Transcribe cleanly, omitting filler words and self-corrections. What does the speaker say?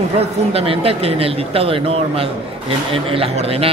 Un rol fundamental que es en el dictado de normas, en las ordenanzas.